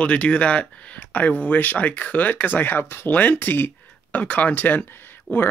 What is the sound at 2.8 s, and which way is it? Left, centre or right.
Speech, left.